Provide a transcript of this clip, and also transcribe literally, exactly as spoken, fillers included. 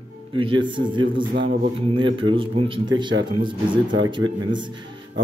Ücretsiz yıldızname bakımını yapıyoruz. Bunun için tek şartımız bizi takip etmeniz.